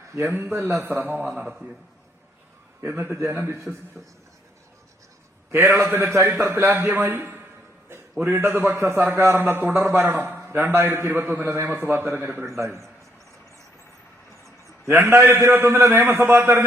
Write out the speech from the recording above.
എന്തെല്ലാം ശ്രമമാണ് നടത്തിയത്. എന്നിട്ട് ജനം വിശ്വസിച്ചു. കേരളത്തിന്റെ ചരിത്രത്തിലാദ്യമായി ഒരു ഇടതുപക്ഷ സർക്കാരിന്റെ തുടർ ഭരണം 2021-ലെ നിയമസഭാ തെരഞ്ഞെടുപ്പിലുണ്ടായി. 2021-ലെ നിയമസഭാ തെരഞ്ഞെടുപ്പ്.